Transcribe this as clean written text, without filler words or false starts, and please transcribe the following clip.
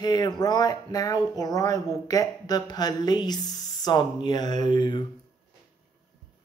Here right now or I will get the police on you.